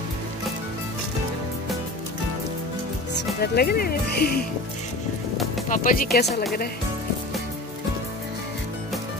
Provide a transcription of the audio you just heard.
सुंदर लग रहा है। पापा जी कैसा लग रहा है?